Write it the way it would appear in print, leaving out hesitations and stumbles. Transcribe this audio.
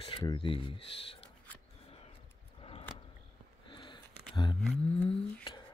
Through these. And.